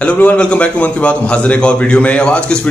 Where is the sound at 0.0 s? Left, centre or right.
Centre.